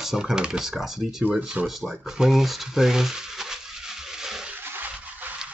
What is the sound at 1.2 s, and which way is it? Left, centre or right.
Speech, centre.